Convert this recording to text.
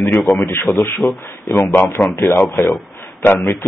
কেন্দ্রীয় কমিটির সদস্য এবং বামফ্রন্টের আহ্বায়ক। তার মৃত্যু।